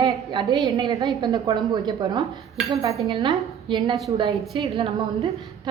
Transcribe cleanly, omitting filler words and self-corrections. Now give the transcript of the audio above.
அதே எண்ணெயில் தான் இப்போ இந்த குழம்பு வைக்க போகிறோம். இப்போ பார்த்திங்கன்னா எண்ணெய் சூடாயிடுச்சு. இதில் நம்ம வந்து